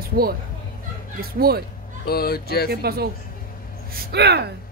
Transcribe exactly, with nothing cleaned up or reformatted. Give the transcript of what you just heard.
Guess what? Guess what? Uh, Jeffy. ¿Qué pasó?